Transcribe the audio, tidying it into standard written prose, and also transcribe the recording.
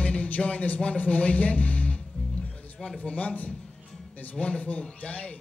Been enjoying this wonderful weekend, this wonderful month, this wonderful day.